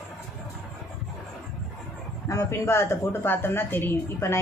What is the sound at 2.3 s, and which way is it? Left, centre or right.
A woman's voice, left.